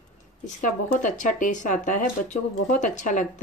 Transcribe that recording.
इसका बहुत अच्छा टेस्ट आता है, बच्चों को बहुत अच्छा लगता है।